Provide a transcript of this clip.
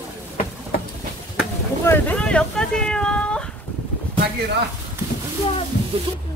먹어야 돼? 오늘 여기까지예요. 자기라.